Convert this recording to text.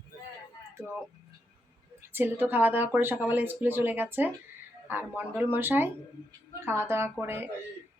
তো ছেলে তো খাওয়া দাওয়া করে সকালবেলা স্কুলে চলে গেছে, আর মণ্ডল মশাই খাওয়া দাওয়া করে।